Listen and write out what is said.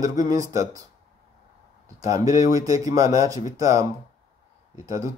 Rw'iminsi 3, dutambireyo Uwiteka Imana yacu ibitambo.